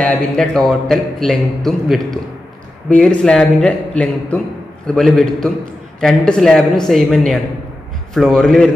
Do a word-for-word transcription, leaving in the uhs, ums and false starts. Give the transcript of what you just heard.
സ്ലാബിന്റെ total ലെങ്ത്തും വിഡ്ത്തും. അപ്പോൾ ഈ ഒരു സ്ലാബിന്റെ ലെങ്ത്തും അതുപോലെ വിഡ്ത്തും രണ്ട് സ്ലാബിനും സെയിം തന്നെയാണ്. ഫ്ലോറിൽ വരുന്ന.